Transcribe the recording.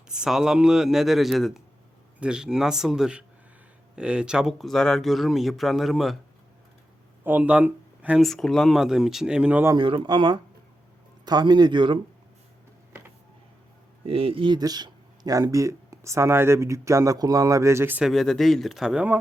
Sağlamlığı ne derecededir, nasıldır, çabuk zarar görür mü, yıpranır mı? Ondan henüz kullanmadığım için emin olamıyorum ama tahmin ediyorum iyidir. Yani bir sanayide, bir dükkanda kullanılabilecek seviyede değildir tabii ama.